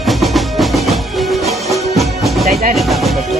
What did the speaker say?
Dai dai na ta.